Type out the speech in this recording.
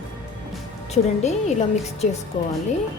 చూడండి, ఇలా మిక్స్ చేసుకోవాలి.